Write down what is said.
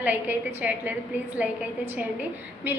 Like అయితే చేయట్లేదు, please like అయితే చేయండి. మీ